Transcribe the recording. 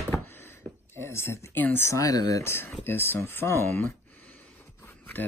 is that the inside of it is some foam that